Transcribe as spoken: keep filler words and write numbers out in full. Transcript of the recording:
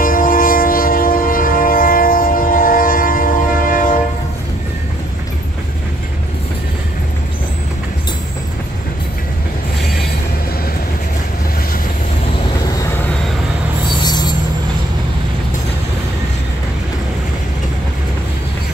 (no speech)